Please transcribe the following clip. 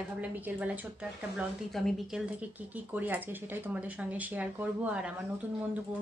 ভাবলাম বিকেলবেলা ছোট্ট একটা ব্লগ দিই। তো আমি বিকেল থেকে কি কি করি আজকে সেটাই তোমাদের সঙ্গে শেয়ার করব। আর আমার নতুন বন্ধু